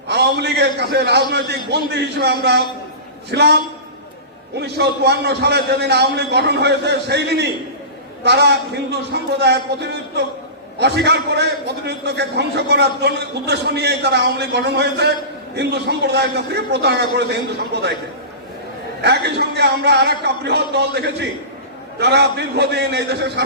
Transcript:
আওয়ামী লীগের কাছে রাজনৈতিক বন্দী হিসেবে আমরা ছিলাম। 1954 সালে যেদিন আওয়ামী লীগ গঠন হয়েছে, সেই দিনই তারা হিন্দু সম্প্রদায়ের প্রতিনিধিত্ব অস্বীকার করে প্রতিনিধিত্বকে ধ্বংস করার জন্য উদ্দেশ্য নিয়েই তারা আওয়ামী লীগ গঠন হয়েছে। হিন্দু সম্প্রদায়ের কাছ থেকে প্রতারণা করেছে হিন্দু সম্প্রদায়কে। একই সঙ্গে আমরা আর একটা বৃহৎ দল দেখেছি, যারা দীর্ঘদিন এই দেশের।